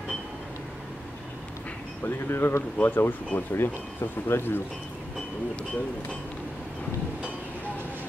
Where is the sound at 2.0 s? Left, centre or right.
Left.